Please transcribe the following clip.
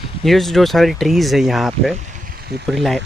ये जो सारी ट्रीज़ है यहाँ पे, ये पूरी लाइन।